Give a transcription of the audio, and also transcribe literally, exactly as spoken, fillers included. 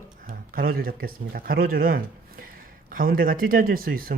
아, 가로줄 접겠습니다. 가로줄은 가운데가 찢어질 수 있으므로.